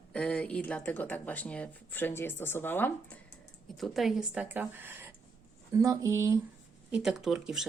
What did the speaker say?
I dlatego tak właśnie wszędzie je stosowałam. I tutaj jest taka. No i tekturki wszędzie.